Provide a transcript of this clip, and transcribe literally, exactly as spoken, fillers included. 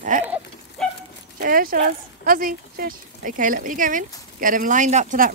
Uh, shush, Oz. Ozzy, shush. Okay, look where you're going. Get him lined up to that.